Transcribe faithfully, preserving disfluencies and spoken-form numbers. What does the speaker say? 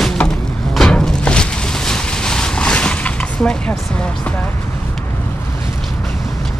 This might have some more stuff.